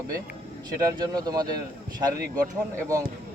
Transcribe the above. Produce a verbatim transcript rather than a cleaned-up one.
হবে, সেটার জন্য তোমাদের শারীরিক গঠন এবং।